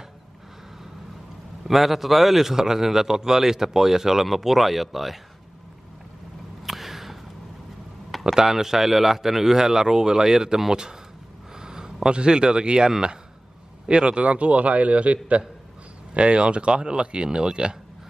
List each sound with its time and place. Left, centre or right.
1.7 s a man's voice: centre
2.5 s speech: centre
6.6 s a sound: centre
8.4 s speech: centre
11.6 s a sound: right
12.1 s speech: right
14.2 s a man's voice: right
16.2 s speech: right